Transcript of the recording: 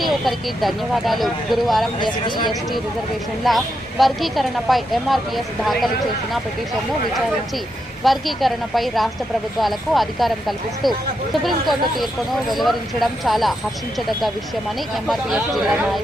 ఒక్కరికి ధన్యవాదాలు. గురువారం ఎస్సీ, ఎస్టీ రిజర్వేషన్ల వర్గీకరణపై ఎంఆర్పీఎస్ దాఖలు చేసిన పిటిషన్ను విచారించి వర్గీకరణపై రాష్ట్ర ప్రభుత్వాలకు అధికారం కల్పిస్తూ సుప్రీంకోర్టు తీర్పును వెలువరించడం చాలా హర్షించదగ్గ విషయమని ఎంఆర్పీఎస్ జిల్లా నాయకులు.